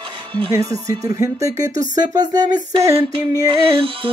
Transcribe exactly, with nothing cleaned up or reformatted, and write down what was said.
Necesito urgente que tú sepas de mis sentimientos.